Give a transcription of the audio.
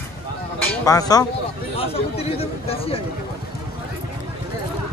500। 530 ଦେଶୀ ଆଜ୍ଞା।